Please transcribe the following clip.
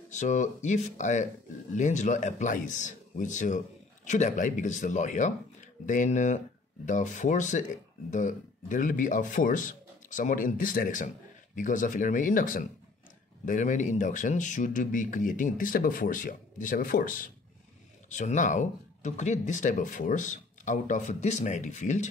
So if Lenz law applies, which should apply because it's the law here, then there will be a force somewhat in this direction because of electromagnetic induction. The electromagnetic induction should be creating this type of force here, this type of force. So now to create this type of force out of this magnetic field,